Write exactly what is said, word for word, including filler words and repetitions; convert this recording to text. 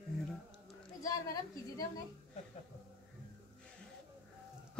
जरबार पनि खिचिदेऊ न।